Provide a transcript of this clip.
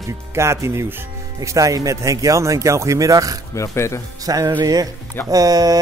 Ducati nieuws. Ik sta hier met Henk-Jan. Henk-Jan, goedemiddag. Goedemiddag Peter. Zijn we weer. Ja.